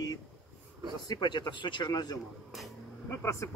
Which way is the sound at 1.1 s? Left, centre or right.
Left.